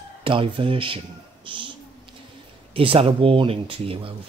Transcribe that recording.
Diversions. Is that a warning to you over